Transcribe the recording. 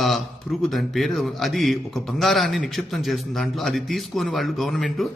పురుగు దాని పేరు, అది ఒక బంగారాన్ని నిక్షిప్తం చేస్తుంది దాంట్లో. అది తీసుకొని వాళ్ళు గవర్నమెంట్.